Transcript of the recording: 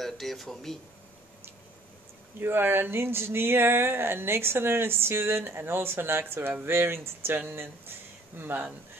Day for me. You are an engineer, an excellent student, and also an actor, a very entertaining man.